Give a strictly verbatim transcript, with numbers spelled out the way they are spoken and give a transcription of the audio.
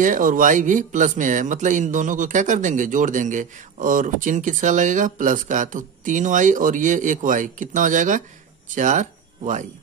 है और वाई भी प्लस में है, मतलब इन दोनों को क्या कर देंगे, जोड़ देंगे और चिन्ह किसका लगेगा, प्लस का। तो तीन वाई और ये एक वाई कितना हो जाएगा, चार वाई।